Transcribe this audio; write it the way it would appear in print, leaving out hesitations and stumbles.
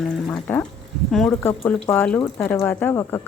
అనమాట. 3 కప్పులు పాలు, తర్వాత ఒక